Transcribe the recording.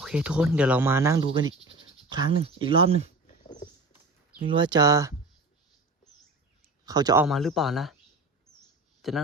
โอเคทุกคนเดี๋ยวเรามานั่งดูกันอีก ครั้งหนึ่งอีกรอบหนึ่ง ไม่รู้ว่า เขาจะออกมาหรือเปล่านะ จะนั่ง